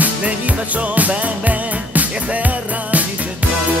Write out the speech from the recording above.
Lei mi baciò ben ben e a terra mi gettò.